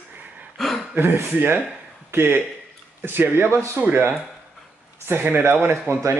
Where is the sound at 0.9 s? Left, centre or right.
Right.